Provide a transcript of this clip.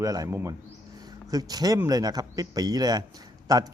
หลายๆมุมมัน คือเข้มเลยนะครับปิ๊ปีเลย ตัด